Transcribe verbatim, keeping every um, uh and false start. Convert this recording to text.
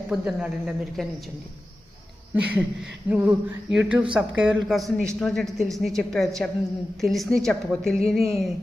చెప్పొద్దు అన్నాడండి అమెరికా నుంచి అండి. నువ్వు యూట్యూబ్ సబ్స్క్రైబర్ల కోసం నీ ఇష్టం వచ్చినట్టు తెలిసినవి చెప్పా చెప్ తెలిసినవి చెప్పకు, తెలియని.